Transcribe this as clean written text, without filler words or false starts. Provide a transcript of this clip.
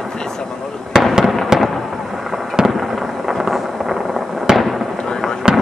Ist aber noch.